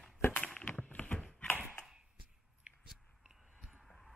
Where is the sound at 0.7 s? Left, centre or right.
Left.